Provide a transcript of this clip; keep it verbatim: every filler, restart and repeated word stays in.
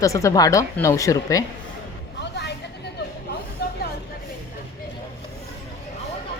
तासाचं भाडं नऊशे रुपये.